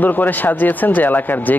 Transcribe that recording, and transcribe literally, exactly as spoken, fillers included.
করে সাজিয়েছেন যে এলাকার যে।